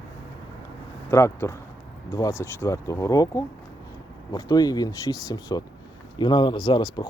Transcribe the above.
Трактор 24-го року. Вартує він 6700. І вона зараз проходить.